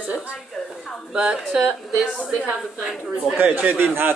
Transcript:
But this they have a plan to 我可以确定它。